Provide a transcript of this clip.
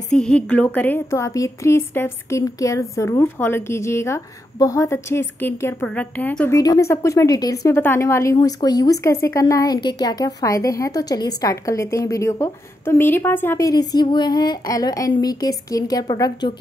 ऐसी ही ग्लो करे तो आप ये 3 step skin care ज़रूर फॉलो कीजिएगा। बहुत अच्छे skin care product हैं। तो वीडियो में सब कुछ मैं डिटेल्स में बताने वाली हूँ, इसको यूज़ कैसे करना है, इनके क्या क्या फ़ायदे हैं। तो चलिए स्टार्ट कर लेते हैं वीडियो को। तो मेरे पास यहाँ पे रिसीव हुए हैं yellow and मी के skin care product, जो कि